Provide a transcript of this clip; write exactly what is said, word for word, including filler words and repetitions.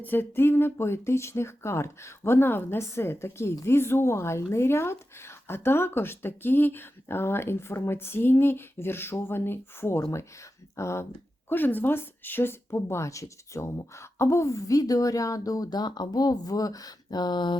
Асоціативно-поетичних карт. Вона внесе такий візуальний ряд, а також такі а, інформаційні віршовані форми. А, Кожен з вас щось побачить в цьому, або в відеоряду, да, або в а,